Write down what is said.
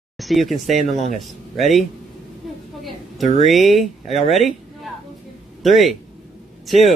See who can stay in the longest. Ready? Okay. 3. Are y'all ready? Yeah. 3, 2.